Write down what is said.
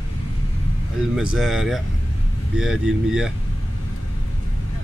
المزارع بهذه المياه.